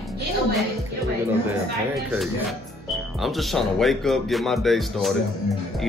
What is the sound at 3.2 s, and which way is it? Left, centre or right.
Speech, centre.